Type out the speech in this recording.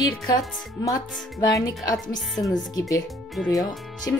Bir kat mat vernik atmışsınız gibi duruyor. Şimdi